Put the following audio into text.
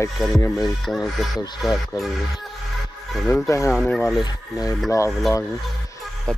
Like करेंगे, मेरे channel को सब्सक्राइब करेंगे। तो मिलते हैं आने वाले नए व्लॉग में। तब।